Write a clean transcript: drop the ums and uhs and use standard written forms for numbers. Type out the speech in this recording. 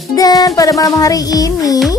Dan pada malam hari ini